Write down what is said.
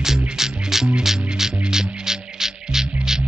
(no speech)